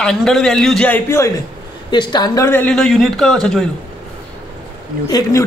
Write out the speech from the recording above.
Standard value જે આપી હોય ને, એ સ્ટાન્ડર્ડ વેલ્યુનો યુનિટ કયો છે જોઈ લો. 1.